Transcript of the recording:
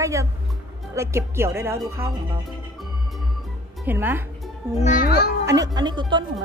ล้จะ เก็บเกี่ยวได้แล้วดูข้าวของเรา เห็นไหม อันนี้คือต้นของมัน